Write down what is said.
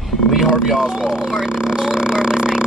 Lee Harvey Oswald. The Cold War was